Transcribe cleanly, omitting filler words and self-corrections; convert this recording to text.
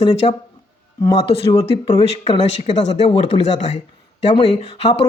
सेनेच्या मातोश्रीवरती प्रवेश करण्याची शक्यता सध्या वर्तवली जात आहे. त्यामुळे हा.